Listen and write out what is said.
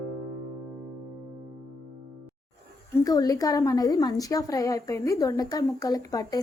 ఇంకా ఉల్లికారం అనేది మంచిగా ఫ్రై అయిపోయింది. దొండకాయ ముక్కలకి పట్టే.